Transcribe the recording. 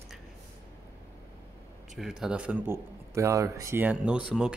这是它的分布，不要吸烟，No smoking。